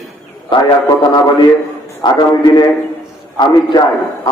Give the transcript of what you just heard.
তাই আর কথা না বাড়িয়ে আগামী দিনে আমি চাই।